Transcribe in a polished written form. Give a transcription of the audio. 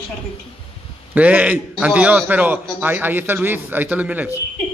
De ti. ¡Ey! Antidios, pero ahí está Luis, ahí está Luis Milex.